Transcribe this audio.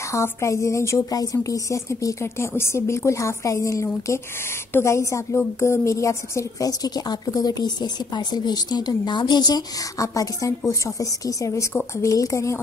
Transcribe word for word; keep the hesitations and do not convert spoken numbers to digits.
Half prizes हैं। जो price हम T C S में पे करते हैं उससे बिल्कुल हाफ प्राइस है इन लोगों के। तो गाइस आप लोग, मेरी आप सबसे रिक्वेस्ट है कि आप लोग अगर T C S से पार्सल भेजते हैं तो ना भेजें, आप पाकिस्तान पोस्ट ऑफिस की सर्विस को अवेल करें।